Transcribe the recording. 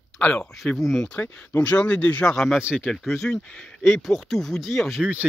Alors, je vais vous montrer. Donc, j'en ai déjà ramassé quelques-unes. Et pour tout vous dire, j'ai eu cette